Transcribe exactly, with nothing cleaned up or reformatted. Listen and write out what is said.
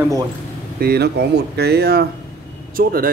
Mồi thì nó có một cái chốt ở đây.